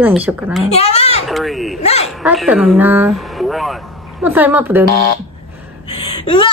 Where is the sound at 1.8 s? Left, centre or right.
Centre.